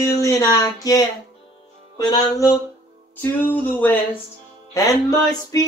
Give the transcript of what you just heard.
Feeling I get when I look to the west, and my speed.